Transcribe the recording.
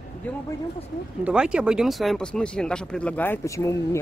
Идем обойдем, посмотрим. Ну, давайте обойдем с вами, посмотрим, если Наташа предлагает, почему не.